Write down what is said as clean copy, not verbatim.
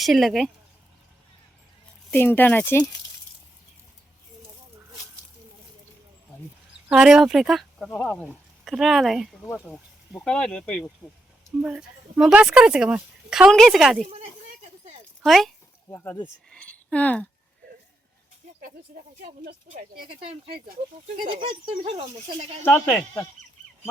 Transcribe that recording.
शिल्लक आहे 3 टनाची. अरे बापरे, का खरं आलाय. भुका लागली पहिली गोष्ट. बर, मग बस करायचं का? मग खाऊन घ्यायचं का आधी? होय. एखादच. हां. चालतंय.